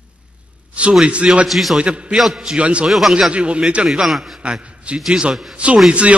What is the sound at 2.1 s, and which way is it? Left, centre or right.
Speech, centre.